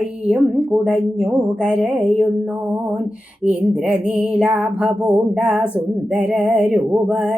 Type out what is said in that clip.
കൈയും കുടഞ്ഞു കരയുന്നോൻ. ഇന്ദ്രനീലാഭ പൂണ്ട സുന്ദര രൂപ.